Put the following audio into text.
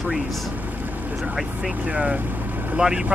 Trees. Because I think a lot of you